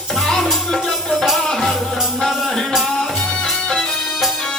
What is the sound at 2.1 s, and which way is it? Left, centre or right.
Music, centre.